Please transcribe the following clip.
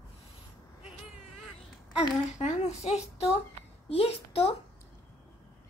Agarramos esto y esto.